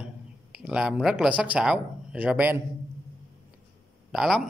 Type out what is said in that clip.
Làm rất là sắc sảo, Japan đã lắm.